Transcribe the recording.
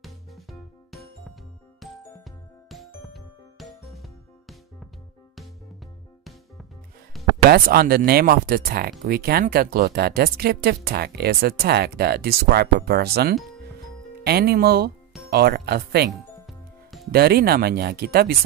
Based on the name of the text, we can conclude that descriptive text is a text that describes a person, animal, or a thing. Dari namanya, kita bisa